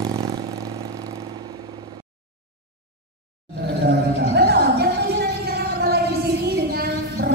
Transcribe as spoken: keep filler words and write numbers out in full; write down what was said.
Betul, jam tujuh nanti kita akan kembali di sini dengan.